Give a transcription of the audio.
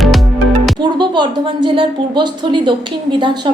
পূর্ব বর্ধমান জেলার পূর্বস্থলী দক্ষিণ বিধানসভা।